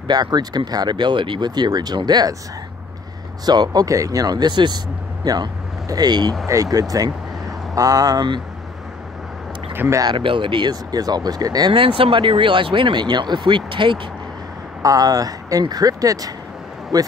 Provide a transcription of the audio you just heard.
Backwards compatibility with the original DES. So, okay, you know, this is, you know, a good thing. Compatibility is always good. And then somebody realized, wait a minute, you know, if we take, encrypt it with